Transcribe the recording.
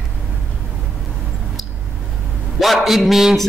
What it means.